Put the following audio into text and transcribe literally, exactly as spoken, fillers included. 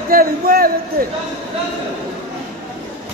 Kevin, muévete.